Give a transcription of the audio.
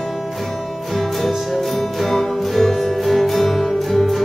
แต่ฉันก็รู้สึก